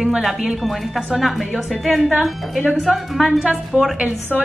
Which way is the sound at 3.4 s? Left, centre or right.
Centre.